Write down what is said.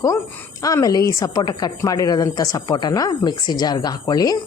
ಆಮೇಲೆ ಈ ಸಪೋಟ cut ಮಾಡಿರೋದಂಥ ಸಪೋಟನ mixie ಜಾರ್ಗೆ ಹಾಕ್ಕೊಳ್ಳಿ.